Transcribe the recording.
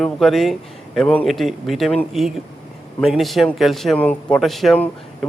উপকারী এবং এটি vitamin E, magnesium, calcium এবং পটাশিয়াম।